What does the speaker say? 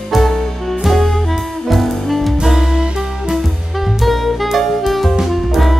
(no speech)